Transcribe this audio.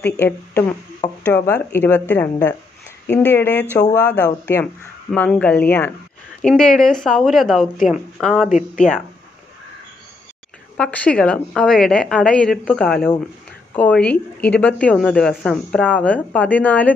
8 October 22. ഇന്ത്യയുടെ ചൊവ്വാ ദൗത്യം മംഗൾയാൻ. ഇന്ത്യയുടെ സൗരദൗത്യം ആദിത്യ. പക്ഷികളും അവയുടെ അടയിരിപ്പ് കാലവും. കോഴി 21 ദിവസം, പ്രാവ് 14.